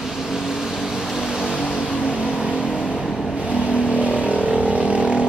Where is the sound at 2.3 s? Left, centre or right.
Right.